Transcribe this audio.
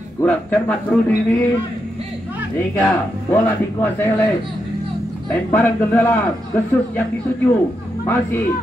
Kurang cermat Rudi ini sehingga bola dikuasai oleh lemparan ke dalam Gesut yang dituju masih.